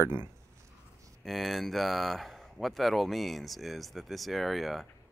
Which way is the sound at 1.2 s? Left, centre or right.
Centre.